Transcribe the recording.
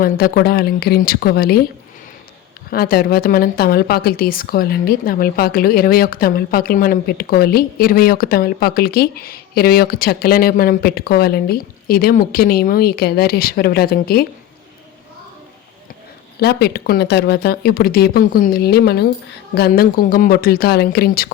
అంతా కూడా అలంకరించుకోవాలి. ఆ తర్వాత మనం తమలపాకులు తీసుకోవాలండి. తమలపాకులు 21 తమలపాకులు మనం పెట్టుకోవాలి. 21 తమలపాకులకి 21 చెక్కలు అనేవి మనం పెట్టుకోవాలండి. ఇదే ముఖ్య నియమం ఈ కేదారేశ్వర వ్రతంకి. అలా పెట్టుకున్న తర్వాత ఇప్పుడు దీపం కుందుల్ని మనం గంధం కుంకుమ బొట్టులతో అలంకరించుకోవాలి.